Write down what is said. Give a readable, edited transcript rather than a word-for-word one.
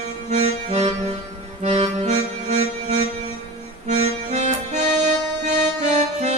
(no speech)